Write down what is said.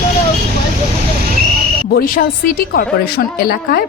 Barishal city corporation এলাকায়।